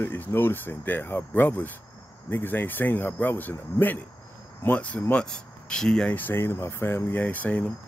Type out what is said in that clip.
Is noticing that her brothers, niggas ain't seen her brothers in a minute. Months and months. She ain't seen them, her family ain't seen them.